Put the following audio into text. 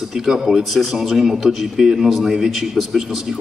Se týká policie, samozřejmě MotoGP je jedno z největších bezpečnostních